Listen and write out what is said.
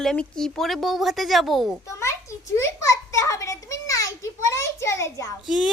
আমি কি পরে বউ ভাতে যাব? তোমার কিছুই পরতে হবে না, তুমি নাইটি পরেই চলে যাও। কি?